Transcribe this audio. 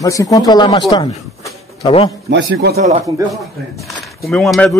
Nós se encontra lá mais tarde. Tá bom? Nós se encontra lá com Deus na frente. Comeu um amendoim.